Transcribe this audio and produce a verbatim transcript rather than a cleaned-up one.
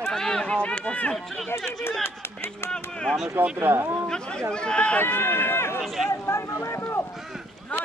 Mamy kontrę.